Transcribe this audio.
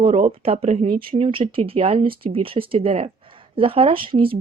Хвороб та пригніченню життєдіяльності більшості дерев. Захаращеність.